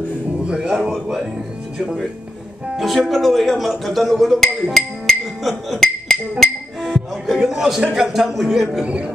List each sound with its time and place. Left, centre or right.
0.4 s speech: centre
2.8 s speech: centre
6.8 s music: centre
7.4 s speech: centre
8.8 s a man's voice: right